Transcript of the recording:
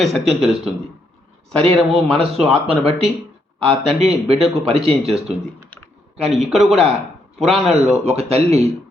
సత్యం తెలుస్తుంది. శరీరము, మనస్సు, ఆత్మను బట్టి ఆ తండ్రిని బిడ్డకు పరిచయం చేస్తుంది. కానీ ఇక్కడ కూడా పురాణాల్లో ఒక తల్లి.